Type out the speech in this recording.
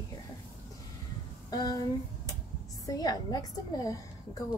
Hear her. So yeah, next I'm gonna go.